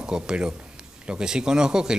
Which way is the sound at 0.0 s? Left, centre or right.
Centre.